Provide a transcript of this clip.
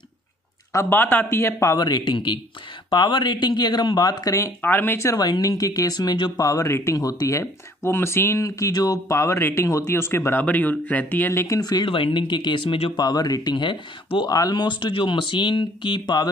अब बात आती है पावर रेटिंग की। पावर रेटिंग की अगर हम बात करें, आर्मेचर वाइंडिंग के केस में जो पावर रेटिंग होती है वो मशीन की जो पावर रेटिंग होती है उसके बराबर ही रहती है, लेकिन फील्ड वाइंडिंग के केस में जो पावर रेटिंग है वो ऑलमोस्ट जो मशीन की पावर